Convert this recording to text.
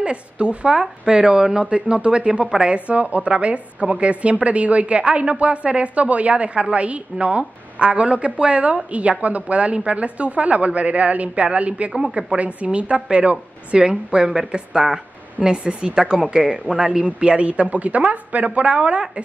La estufa, pero no tuve tiempo para eso otra vez. Como que siempre digo y que, ay, no puedo hacer esto, voy a dejarlo ahí. No, hago lo que puedo y ya cuando pueda limpiar la estufa la volveré a limpiar. La limpié como que por encimita, pero si ven, pueden ver que necesita como que una limpiadita un poquito más, pero por ahora.